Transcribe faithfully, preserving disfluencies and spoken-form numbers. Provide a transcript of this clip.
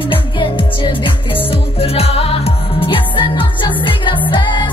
Gdje će biti sutra, jer se noćas igra sve.